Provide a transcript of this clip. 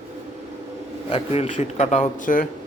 অ্যাক্রিল sheet কাটা হচ্ছে।